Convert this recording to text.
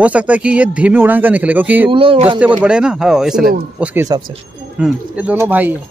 हो सकता है कि ये धीमी उड़ान का निकले, क्योंकि दस्ते बहुत बड़े हैं ना, हाँ इसलिए उसके हिसाब से। ये दोनों भाई है।